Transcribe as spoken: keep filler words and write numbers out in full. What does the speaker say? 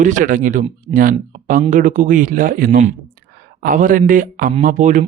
ഒരു ചടങ്ങിലും ഞാൻ പങ്കെടുക്കുകയില്ല എന്നും അവർ എന്റെ അമ്മ പോലും.